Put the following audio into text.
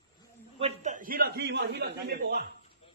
ဝဲဟံးလီၤထံမး ဟံးလီၤထံမ့ၢ်ပိာ်ဧါ.